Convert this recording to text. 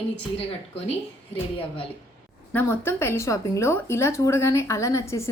ఈ చీర కట్టుకొని రెడీ అవ్వాలి. నా మొత్తం పెళ్లి షాపింగ్లో ఇలా చూడగానే అలా నచ్చేసింది.